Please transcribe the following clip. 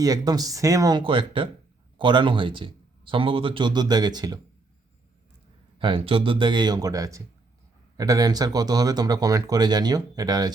একদম সেম অঙ্ক একটা করানো হয়েছে, সম্ভবত 14 দাগে ছিল। হ্যাঁ, 14 দাগে এই অঙ্কটা আছে। এটার অ্যান্সার কত হবে তোমরা কমেন্ট করে জানিও। এটা।